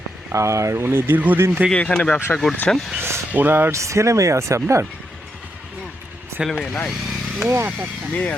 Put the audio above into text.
আর উনি দীর্ঘদিন থেকে এখানে ব্যবসা করছেন। ওনার ছেলে মেয়ে আছে আপনার? ছেলে মেয়ে নাই? মেয়ে আছে একটা। মেয়ে।